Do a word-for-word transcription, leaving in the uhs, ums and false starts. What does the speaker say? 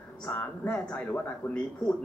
ศาลแน่ใจหรือว่านายคนนี้พูด